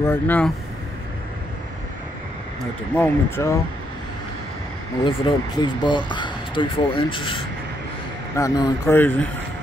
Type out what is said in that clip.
Right now, at the moment, y'all, I'm gonna lift it up, please, about 3-4 inches. Not nothing crazy.